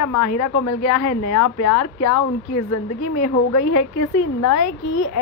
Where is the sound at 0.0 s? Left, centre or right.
Left.